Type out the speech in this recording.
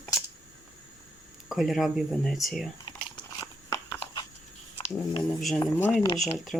Кольрабі Венеція. У мене вже немає, на жаль, треба.